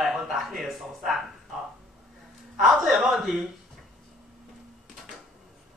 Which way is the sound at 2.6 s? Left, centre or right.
Centre.